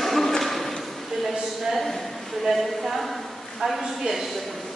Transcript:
Tyle szmer, tyle luta, a już wiesz, że to.